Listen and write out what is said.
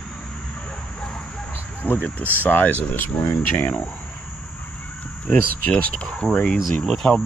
Look at the size of this wound channel. It's just crazy. Look how